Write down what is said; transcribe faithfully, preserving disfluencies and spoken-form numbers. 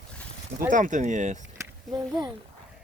No to tamten jest. Wiem, wiem.